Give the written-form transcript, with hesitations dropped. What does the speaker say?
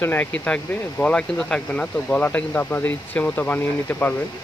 একই থাকবে, গলা কিন্তু থাকবে না। তো গলাটা কিন্তু আপনাদের ইচ্ছে মতো বানিয়ে নিতে পারবেন।